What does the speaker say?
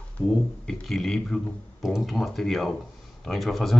O equilíbrio do ponto material. Então a gente vai fazer um